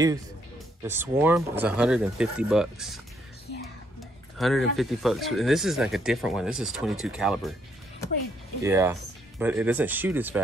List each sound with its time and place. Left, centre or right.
0.8 s speech: centre
4.4 s speech: centre
8.6 s speech: centre